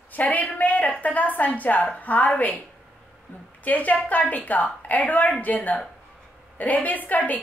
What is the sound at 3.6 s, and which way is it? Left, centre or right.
A woman's voice, left.